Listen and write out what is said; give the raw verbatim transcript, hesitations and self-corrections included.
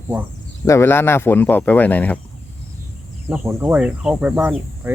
กว่า แล้วเวลาหน้าฝนปอไปไว้ไหนนะครับ หน้าฝนก็ไว้เข้าไปบ้านไป